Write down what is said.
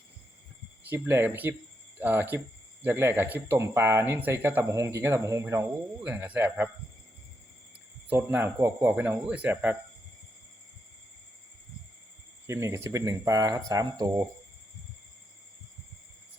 คลิปแรกเป็นคลิปแรกๆกับคลิปต้มปลานิลใส่กับตำบักหุ่งกินกับตำบักหุ่งพี่น้องโอ้ยก็แซ่บครับ สดน้ำกวกๆพี่น้องโอ้ยแซ่บครับ คลิปนี้ก็จะเป็นหนึ่งปลาครับสามตัว